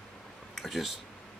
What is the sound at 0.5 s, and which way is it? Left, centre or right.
Speech, centre.